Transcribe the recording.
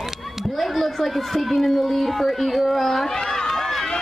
Blake looks like it's taking in the lead for Eagle Rock.